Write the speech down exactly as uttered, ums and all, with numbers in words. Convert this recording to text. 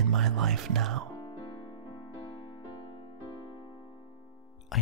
In my life now. I